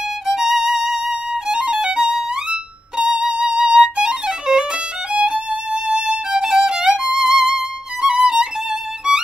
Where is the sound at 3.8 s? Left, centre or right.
Centre.